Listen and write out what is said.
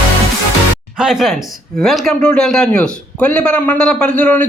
Hi friends, welcome to Delta News. Kollipara మండల పరిధిలోని